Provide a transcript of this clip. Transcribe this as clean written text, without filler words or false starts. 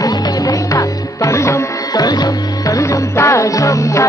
தரிஜம் தரிஜம் தரிஜம் தாஜம்.